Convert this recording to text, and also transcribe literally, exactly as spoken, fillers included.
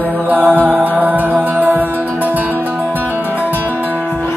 Line.